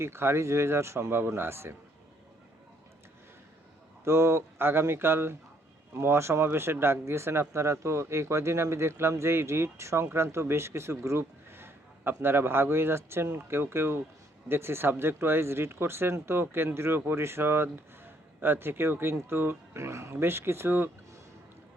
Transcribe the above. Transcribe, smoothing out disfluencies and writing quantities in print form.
খারিজ হয়ে যাওয়ার সম্ভাবনা আছে। তো আগামীকাল মহাসমাবেশের ডাক দিয়েছেন আপনারা। তো এই কয়দিন আমি দেখলাম যে এই রিট সংক্রান্ত বেশ কিছু গ্রুপ আপনারা ভাগ হয়ে যাচ্ছেন। কেউ কেউ দেখছি subject wise writ করছেন। তো কেন্দ্রীয় পরিষদ থেকেও কিন্তু বেশ কিছু।